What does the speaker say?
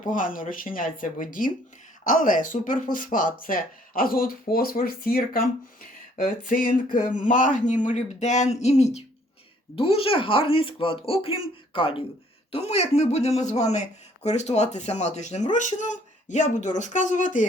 Погано розчиняється в воді, але суперфосфат — це азот, фосфор, сірка, цинк, магній, молібден і мідь. Дуже гарний склад, окрім калію. Тому, як ми будемо з вами користуватися маточним розчином, я буду розказувати,